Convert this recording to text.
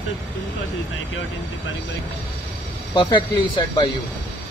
तुमकां अशें दिसता एके वाटेन ते बारीक बारीक. Perfectly said by you.